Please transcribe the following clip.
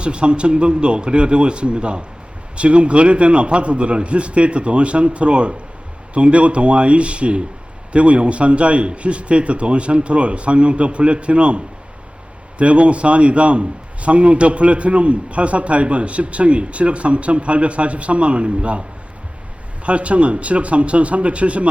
33층 등도 거래가 되고 있습니다. 지금 거래되는 아파트들은 힐스테이트 동원센트럴, 동대구 동아이시, 대구 용산자이, 힐스테이트 동원센트럴, 상용 더 플래티넘, 대봉 산이담, 상용 더 플래티넘 84타입은 10층이 7억 3,843만원입니다. 8층은 7억 3,370만.